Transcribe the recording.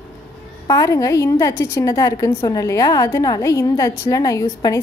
பாருங்கள், இந்த அச்சு சின்னதாக இருக்குதுன்னு சொன்னேன் இல்லையா, அதனால இந்த அச்சில் நான் யூஸ் பண்ணி